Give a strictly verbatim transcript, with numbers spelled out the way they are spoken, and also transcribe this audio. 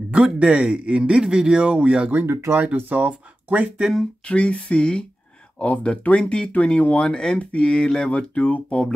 Good day! In this video, we are going to try to solve question three C of the twenty twenty-one N C A Level two problem.